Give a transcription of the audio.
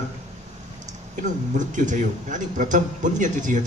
એનું મૃત્યુ થયું. આની પ્રથમ પુણ્યતિથિ હતી.